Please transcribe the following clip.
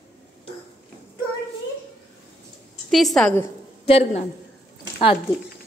తీస్తాగు, జరుగు నాన్న. అది.